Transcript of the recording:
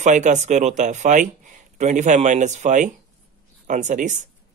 5 का स्क्वायर होता है 5, 25 minus 5, answer is.